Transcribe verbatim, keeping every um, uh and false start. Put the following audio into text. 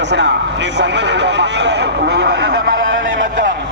సమాధాన నిమిత్తం.